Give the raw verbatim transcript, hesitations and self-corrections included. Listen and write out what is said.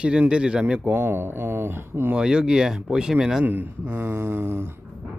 실현되리라 믿고, 어, 뭐 여기에 보시면은 어,